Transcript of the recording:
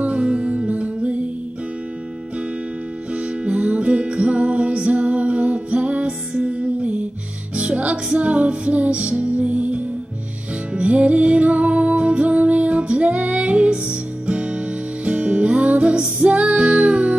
On my way. Now the cars are all passing me, trucks are flashing me. I'm headed home from your place. Now the sun.